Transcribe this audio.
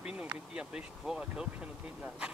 Bindung finde ich am besten vor ein Körbchen und hinten ein.